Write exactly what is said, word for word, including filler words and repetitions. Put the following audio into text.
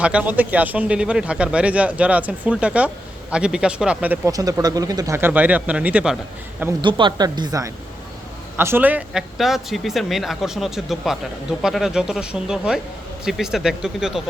ঢাকার মধ্যে cash on delivery, ঢাকার বাইরে যারা আছেন ফুল টাকা আগে বিকাশ করে আপনাদের পছন্দের প্রোডাক্টগুলো কিন্তু ঢাকার বাইরে আপনারা নিতে পারবেন। এবং দোপাট্টার ডিজাইন, আসলে একটা থ্রি পিসের মেন আকর্ষণ হচ্ছে দোপাট্টাটা। দোপাট্টাটা যতটা সুন্দর হয় থ্রি পিসটা দেখতেও কিন্তু তত।